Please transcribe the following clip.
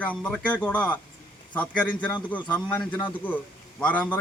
అందరికీ కూడా సత్కరించినందుకు, సన్మానించినందుకు వారందరికీ.